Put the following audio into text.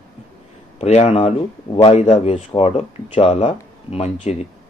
ప్రయాణాలు వాయిదా వేసుకోవడం చాలా మంచిది.